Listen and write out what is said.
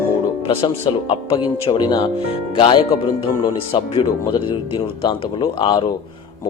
3. ప్రశంసలు అప్పగించబడిన గాయక బృందంలోని సభ్యుడు. మొదటి దినవృత్తాంతములు 6:30.